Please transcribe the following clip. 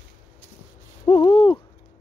Woohoo!